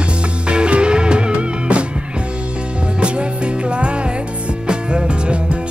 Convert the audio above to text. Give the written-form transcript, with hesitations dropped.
The traffic lights, they'll turn.